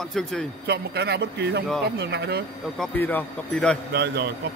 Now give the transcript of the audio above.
Chương trình. Chọn một cái nào bất kỳ xong copy ngược lại thôi. Đâu copy đâu, copy đây. Đây rồi, copy.